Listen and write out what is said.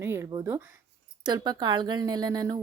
ಹೇಳ್ಬೋದು. ಸ್ವಲ್ಪ ಕಾಳುಗಳನ್ನೆಲ್ಲ ನಾನು.